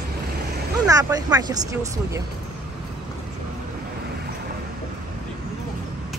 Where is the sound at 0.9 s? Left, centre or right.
Centre.